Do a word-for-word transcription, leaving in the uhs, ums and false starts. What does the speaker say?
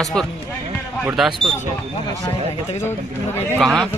गुरदासपुर, गुरदासपुर कहाँ?